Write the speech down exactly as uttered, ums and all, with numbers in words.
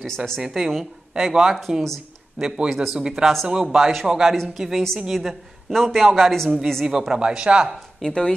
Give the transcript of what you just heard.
e sessenta e um é igual a quinze. Depois da subtração, eu baixo o algarismo que vem em seguida. Não tem algarismo visível para baixar? Então eu